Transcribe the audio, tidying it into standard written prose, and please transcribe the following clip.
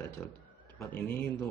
Cepat ini untuk.